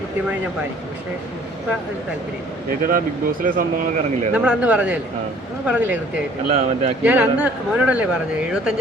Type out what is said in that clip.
കൃത്യമായി ഞാൻ പാലിക്കും. പക്ഷേ ഇപ്പം അതിന് താല്പര്യമില്ല. ചേച്ചിയുടെ ബിഗ് ബോസിലെ സംഭവങ്ങളൊക്കെ ഇറങ്ങില്ലേ? നമ്മൾ അന്ന് പറഞ്ഞല്ലേ, നമ്മൾ പറഞ്ഞില്ലേ കൃത്യമായിട്ട്? അല്ല, മറ്റേ ഞാൻ അന്ന് മോനോടല്ലേ പറഞ്ഞു 75.